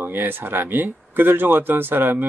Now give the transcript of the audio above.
사람이 그들 중 어떤 사람은